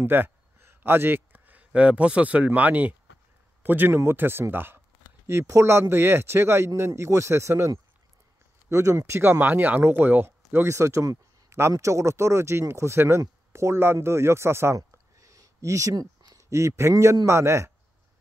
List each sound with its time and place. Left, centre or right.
0.0 s a man's voice: right
5.2 s speech: right
15.1 s a sound: right
16.9 s speech: right